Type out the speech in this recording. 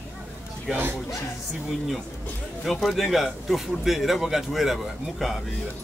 Kigambo kizibu nnyo, newankubadde nga tofudde era baga nti weeraba mukaabeera.